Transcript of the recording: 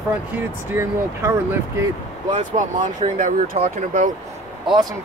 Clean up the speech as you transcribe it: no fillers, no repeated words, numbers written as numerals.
Front heated steering wheel, power lift gate, blind spot monitoring that we were talking about. Awesome.